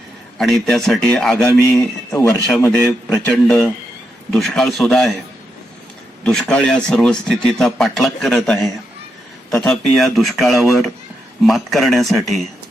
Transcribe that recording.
आणि त्यासाठी आगामी वर्षामध्ये प्रचंड दुष्काळ सुद्धा आहे. दुष्काळ या सर्व स्थितीचा पाठलाग करत आहे. तथापि या दुष्काळावर मात करण्यासाठी.